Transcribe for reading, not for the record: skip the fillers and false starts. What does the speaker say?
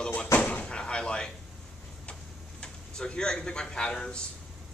Other one to kind of highlight. So here I can pick my patterns.